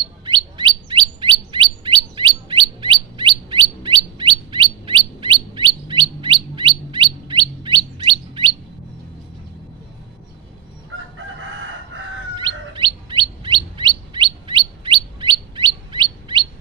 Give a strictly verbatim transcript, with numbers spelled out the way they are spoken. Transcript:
(no speech)